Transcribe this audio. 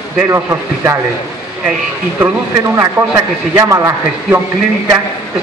De los hospitales. Introducen una cosa que se llama la gestión clínica.